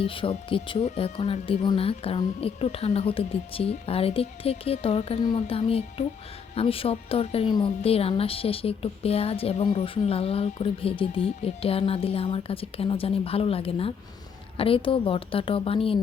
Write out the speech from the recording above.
সব কিছু এখন আর দিব না, কারণ একটু ঠান্ডা হতে দিচ্ছি। আর এদিক থেকে তরকারির মধ্যে আমি সব তরকারির মধ্যে রান্নার শেষে একটু পেঁয়াজ এবং রসুন লাল লাল করে ভেজে দিই। এটা না দিলে আমার কাছে কেন জানি ভালো লাগে না। আর এই তো ভর্তাটাও বানিয়ে।